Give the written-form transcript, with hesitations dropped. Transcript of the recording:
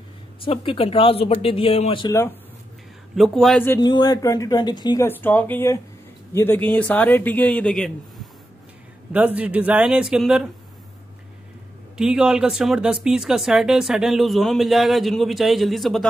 सबके कंट्रास्ट दुपट्टे दिए हुए माशाल्लाह। लुक वाइज ये न्यू है, 2023 का स्टॉक है ये। ये देखें ये सारे, ठीक है। ये देखें 10 डिज़ाइन है इसके अंदर, ठीक है। All customer 10 piece का सेट है, set and loose दोनों मिल जाएगा। जिनको भी चाहिए जल्दी से बता।